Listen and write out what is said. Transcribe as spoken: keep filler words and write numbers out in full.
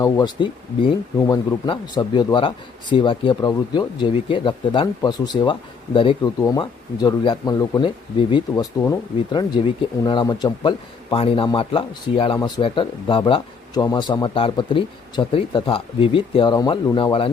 નવ વર્ષથી being human ગ્રુપના સભ્યો દ્વારા સેવાકીય પ્રવૃત્તિઓ જેવી કે રક્તદાન, પશુ સેવા, દરેક ઋતુઓમાં જરૂરિયાતમંદ લોકોને વિવિધ વસ્તુઓનું વિતરણ, જેવી કે ઉનાળામાં ચંપલ, પાણીના માટલા, શિયાળામાં સ્વેટર, ધાબળા, ચોમાસામાં તાડપત્રી, છત્રી તથા વિવિધ તહેવારોમાં લુણાવાડાની.